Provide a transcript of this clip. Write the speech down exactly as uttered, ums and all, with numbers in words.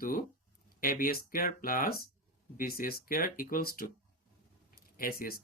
A B square plus B C square equals to A C.